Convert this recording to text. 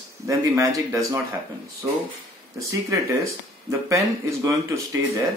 Then the magic does not happen. So the secret is the pen is going to stay there.